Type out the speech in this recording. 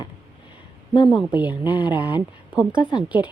เมื่อมองไปยังหน้าร้าน ผมก็สังเกต